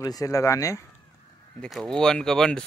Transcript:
इसे लगाने देखो वो वन का वन।